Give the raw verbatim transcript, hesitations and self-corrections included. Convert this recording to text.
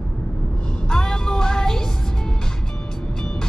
I am the waste.